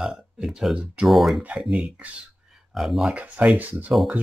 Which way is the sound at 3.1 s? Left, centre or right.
Centre.